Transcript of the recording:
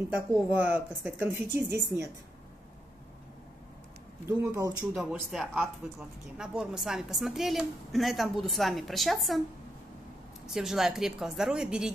Такого, как сказать, конфетти здесь нет. Думаю, получу удовольствие от выкладки. Набор мы с вами посмотрели. На этом буду с вами прощаться. Всем желаю крепкого здоровья. Берегите.